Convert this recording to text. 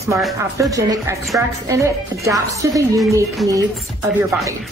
Smart adaptogenic extracts in it adapts to the unique needs of your body.